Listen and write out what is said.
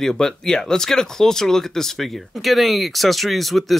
But yeah, let's get a closer look at this figure. Getting accessories with this.